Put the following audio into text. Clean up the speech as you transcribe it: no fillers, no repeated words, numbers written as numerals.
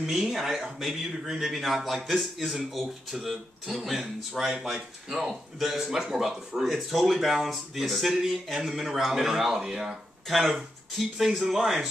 Me, and I maybe you'd agree, maybe not. Like this isn't oaked to the winds, right? Like no, it's much more about the fruit. It's totally balanced. The acidity and the minerality, yeah, kind of keep things in line.